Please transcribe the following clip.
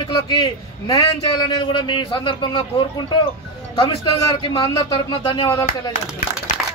కార్మికులకి న్యాయం చేయాలనేది కూడా మీ సందర్భంగా కోరుకుంటూ కమిషనర్ గారికి మా అందరి తరఫున ధన్యవాదాలు తెలియజేస్తున్నాం.